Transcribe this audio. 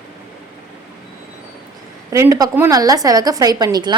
ரெண்டு பக்கமும் நல்லா செவக்க ஃப்ரை பண்ணிக்கலாம்.